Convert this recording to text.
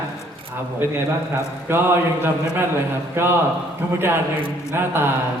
ครับผม เป็นไงบ้างครับ ก็ยังจำได้แม่นเลยครับ ก็กรรมการยังหน้าตา